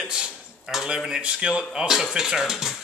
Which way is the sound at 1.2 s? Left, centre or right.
Right.